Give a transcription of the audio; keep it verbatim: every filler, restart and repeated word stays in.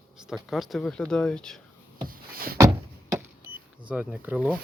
Ось так карти виглядають. Заднє крило.